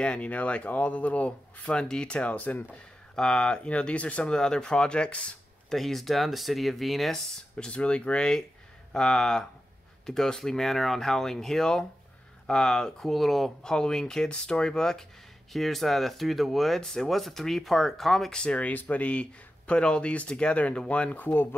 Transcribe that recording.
You know, like all the little fun details. And, you know, these are some of the other projects that he's done. The City of Venus, which is really great. The Ghostly Manor on Howling Hill. Cool little Halloween kids storybook. Here's the Through the Woods. It was a three-part comic series, but he put all these together into one cool book.